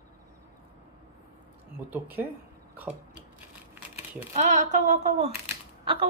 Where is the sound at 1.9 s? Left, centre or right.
Centre.